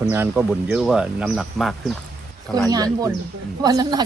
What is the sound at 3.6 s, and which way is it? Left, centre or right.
Speech, centre.